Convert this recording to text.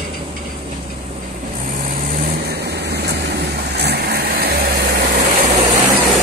(no speech)